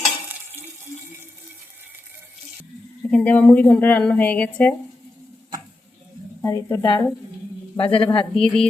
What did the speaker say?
এখান দিয়ে আমার মুড়ি ঘন্ট রান্না হয়ে গেছে। আর এই তো ডাল, বাজারে ভাত দিয়ে দিয়ে।